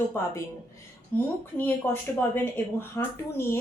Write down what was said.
পাবেন, মুখ নিয়ে কষ্ট পাবেন এবং হাঁটু নিয়ে।